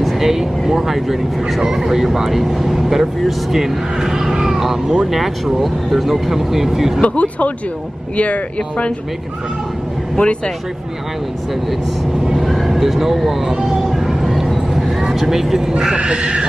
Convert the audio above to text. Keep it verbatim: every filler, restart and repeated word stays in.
It's A, more hydrating for yourself, for your body, better for your skin, uh, more natural. There's no chemically infused. But who told you? Your your friend? uh, A Jamaican friend of mine. What did he say? Straight from the island said it's there's no um, Jamaican.